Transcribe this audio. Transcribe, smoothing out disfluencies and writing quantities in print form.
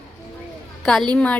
Kalima.